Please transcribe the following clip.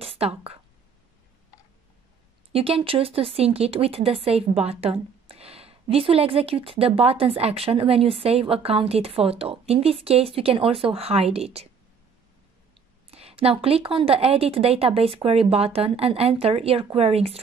Stock. You can choose to sync it with the Save button. This will execute the button's action when you save a counted photo. In this case, you can also hide it. Now click on the Edit Database Query button and enter your query instructions.